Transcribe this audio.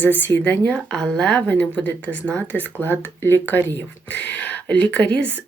Засідання, але ви не будете знати склад лікарів. Лікарі з